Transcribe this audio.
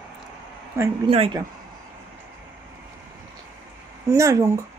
Hai, vino aici. N-ajung.